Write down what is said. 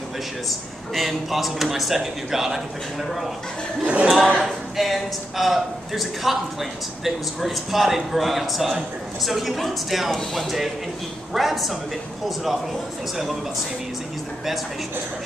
Delicious, and possibly my second new god. I can pick him whenever I want. And there's a cotton plant that it's potted growing outside. So he leans down one day and he grabs some of it and pulls it off. And one of the things that I love about Sammy is that he has the best facial expression.